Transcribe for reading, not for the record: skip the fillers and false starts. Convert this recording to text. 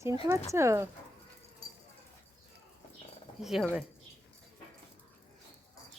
চিনতে পারছো? কি হবে?